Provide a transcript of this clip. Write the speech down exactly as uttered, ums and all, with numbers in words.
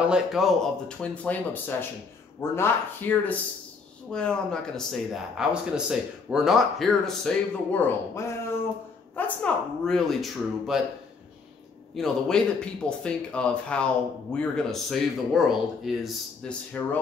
Let go of the twin flame obsession. We're not here to, well, I'm not gonna say that. I was gonna say, we're not here to save the world. Well, that's not really true, but you know, the way that people think of how we're gonna save the world is this heroic.